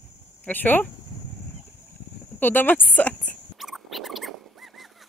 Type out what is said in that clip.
Achou? Todo amassado.